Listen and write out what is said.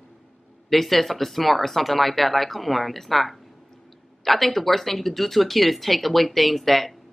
They said something smart or something like that. Like, come on, it's not. I think the worst thing you could do to a kid is take away things that